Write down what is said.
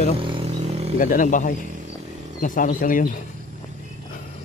Ano, ang ganda ng bahay. Nasa ano siya ngayon?